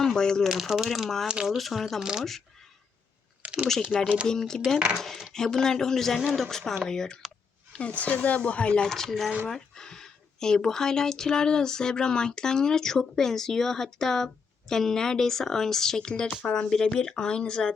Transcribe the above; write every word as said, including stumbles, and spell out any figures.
Bayılıyorum. Favorim mavi oldu. Sonra da mor. Bu şekilde dediğim gibi. E, bunları da on üzerinden dokuz puan veriyorum. Evet, sırada bu highlighterlar var. E, bu highlighterlar da Zebra Mildliner'a çok benziyor. Hatta yani neredeyse aynı şekilleri falan birebir aynı zaten.